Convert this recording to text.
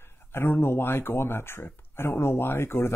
I don't know why I go on that trip. I don't know why I go to